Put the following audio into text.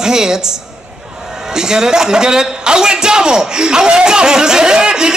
Heads. You get it? You get it? I went double. I went double. Did you hear it? You